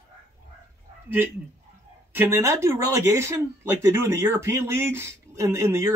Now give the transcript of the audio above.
Can they not do relegation like they do in the European leagues, in the